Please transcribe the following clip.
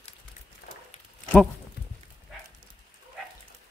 어?